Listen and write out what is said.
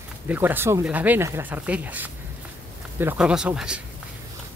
Del corazón, de las venas, de las arterias, de los cromosomas.